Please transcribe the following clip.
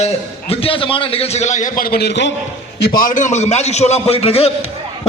வித்தியாசமான நிகழ்ச்சிகள்லாம் ஏற்பாடு பண்ணியிருக்கோம். இப்போ ஆல்ரெடி நம்மளுக்கு மேஜிக் ஷோலாம் போயிட்டு இருக்கு.